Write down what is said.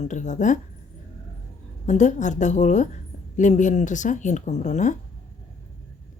ಇವಾಗ ಒಂದು ಅರ್ಧ ಹೋಳು ಲಿಂಬೆ ಹಣ್ಣಿನ ರಸ ಹಿಂಡ್ಕೊಂಬಿಡೋಣ.